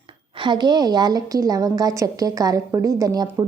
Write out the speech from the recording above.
ಹಾಗೆ ಏಲಕ್ಕಿ, ಲವಂಗ, ಚಕ್ಕೆ, ಖಾರದ ಪುಡಿ, ಧನಿಯಾ ಪುಡಿ.